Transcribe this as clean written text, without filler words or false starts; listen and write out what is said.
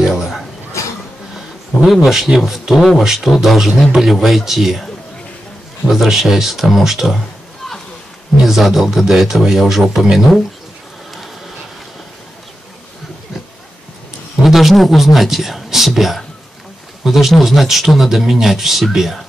Дело. Вы вошли в то, во что должны были войти. Возвращаясь к тому, что незадолго до этого я уже упомянул, вы должны узнать себя. Вы должны узнать, что надо менять в себе.